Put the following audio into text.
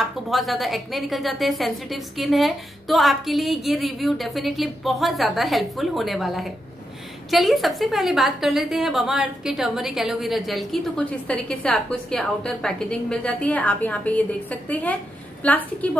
आपको बहुत ज्यादा एक्ने निकल जाते हैं, सेंसिटिव स्किन है, तो आपके लिए ये रिव्यू डेफिनेटली बहुत ज्यादा हेल्पफुल होने वाला है। चलिए सबसे पहले बात कर लेते हैं ममाअर्थ के turmeric aloe vera gel की। तो कुछ इस तरीके से आपको इसके आउटर पैकेजिंग मिल जाती है, आप यहाँ पे ये देख सकते हैं। प्लास्टिक की।